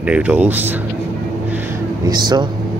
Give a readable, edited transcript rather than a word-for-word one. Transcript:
Noodles. Miso.